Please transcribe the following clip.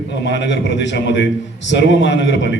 महानगर प्रदेशामध्ये सर्व महानगरपालिका.